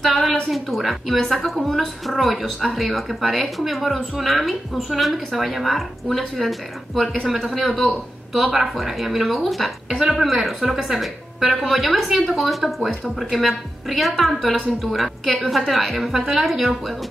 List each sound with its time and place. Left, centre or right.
0.0 s a woman's voice: centre
9.8 s a woman's voice: centre